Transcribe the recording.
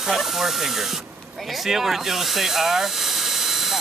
Front forefinger. Right You see it where it'll say R?